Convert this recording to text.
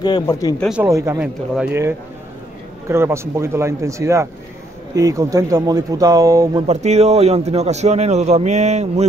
Que es un partido intenso, lógicamente. Lo de ayer creo que pasó un poquito la intensidad. Y contento, hemos disputado un buen partido, ellos han tenido ocasiones, nosotros también, muy